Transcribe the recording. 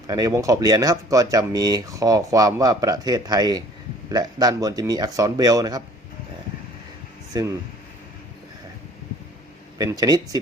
ภายในวงขอบเหรียญนะครับ ก็จะมีข้อความว่าประเทศไทย และด้านบนจะมีอักษรเบรลนะครับ ซึ่ง เป็นชนิด